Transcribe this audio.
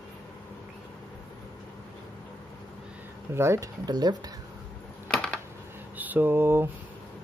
Right, এটা left. So.